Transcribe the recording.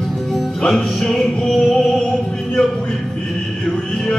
Kan shunqu piñakuypi.